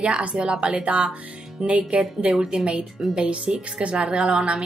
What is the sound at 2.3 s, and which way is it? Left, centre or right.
A woman's voice, right.